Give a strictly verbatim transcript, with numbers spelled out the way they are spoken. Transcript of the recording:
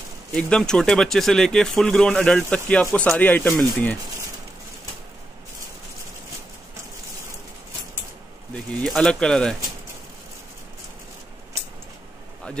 एकदम छोटे बच्चे से लेके full grown adult तक की आपको सारी आइटम मिलती हैं। देखिए ये अलग कलर है।